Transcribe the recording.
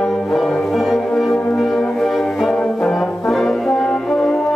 (no speech)